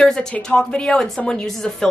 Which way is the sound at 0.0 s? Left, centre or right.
Centre.